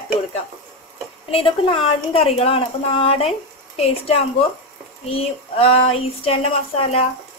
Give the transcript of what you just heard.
കൊടുക്കാം. പിന്നെ ഇതൊക്കെ നാടൻ കറികളാണ്. അപ്പോൾ നാടൻ ടേസ്റ്റ് ആകുമ്പോൾ ഈ ഈസ്റ്റേണിന്റെ മസാല,